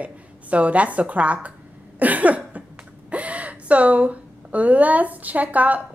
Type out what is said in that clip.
So that's the crock. So let's check out.